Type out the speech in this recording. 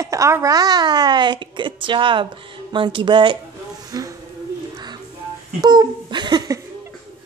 All right. Good job, monkey butt. Boop.